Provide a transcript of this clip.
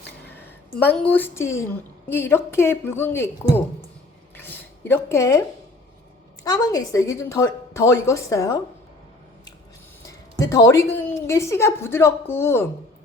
망고스틴 이게 이렇게 붉은 게 있고 이렇게 까만 게 있어요. 이게 좀 더 익었어요. 근데 덜 익은 게 씨가 부드럽고.